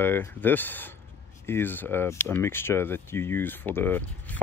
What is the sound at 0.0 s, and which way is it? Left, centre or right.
Speech, centre.